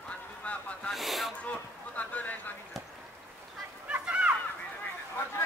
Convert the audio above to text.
După aia, Fatani, prea ușor, tot al doilea ești la mine.